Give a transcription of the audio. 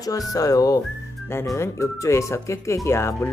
주었어요. 나는 욕조에서 꾀꾀기와 물.